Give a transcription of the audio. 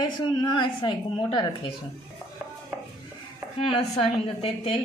نہ اساں ایکوں موٹا رکھیسوں۔ ہݨ اساں ایندے تے تل۔